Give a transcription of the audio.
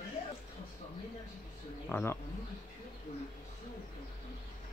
Voilà.